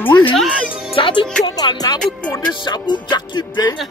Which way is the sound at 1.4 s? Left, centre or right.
Left.